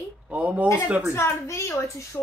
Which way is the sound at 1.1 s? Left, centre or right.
Left.